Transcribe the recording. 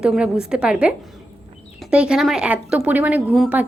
তোমরা বুঝতে পারবে। তো এখানে আমার এত পরিমাণে ঘুম পাচ্ছে।